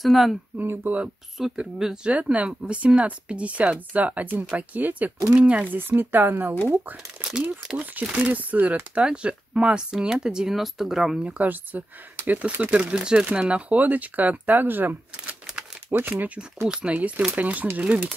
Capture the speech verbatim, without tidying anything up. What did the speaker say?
Цена у них была супер бюджетная, восемнадцать пятьдесят за один пакетик. У меня здесь сметана, лук и вкус четыре сыра. Также масса нетто девяносто грамм. Мне кажется, это супер бюджетная находочка. Также очень-очень вкусно, если вы, конечно же, любите.